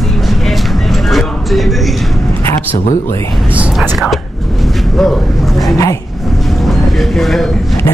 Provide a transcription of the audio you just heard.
We on TV? Absolutely. How's it going? Hello. Hey. Can I help you? No.